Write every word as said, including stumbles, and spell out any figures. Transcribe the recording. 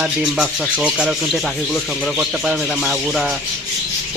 ডিম বাচ্চা সহকারেও কিন্তু এই পাখিগুলো সংগ্রহ করতে পারেন। এটা মাগুরা।